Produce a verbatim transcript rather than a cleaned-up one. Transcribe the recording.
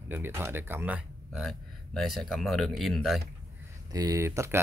Đường điện thoại để cắm này. Đấy, đây sẽ cắm vào đường in ở đây. Thì tất cả.